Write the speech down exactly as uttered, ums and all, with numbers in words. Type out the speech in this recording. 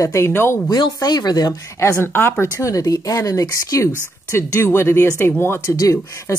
That they know will favor them as an opportunity and an excuse to do what it is they want to do. And